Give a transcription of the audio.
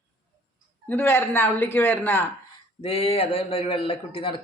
ഇങ്ങോട്ട് വരണ, ഉള്ളിക്ക് വരണ. ദേ അതുകൊണ്ട് ഒരു വെള്ളക്കുട്ടി നടക്കും.